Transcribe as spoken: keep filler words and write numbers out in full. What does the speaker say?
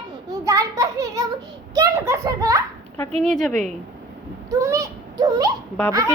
যার পাশে যাবো কেন গেছো গো? কাকে নিয়ে যাবে? তুমি তুমি। বাবুকে।